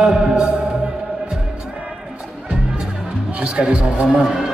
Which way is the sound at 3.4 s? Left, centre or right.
Right.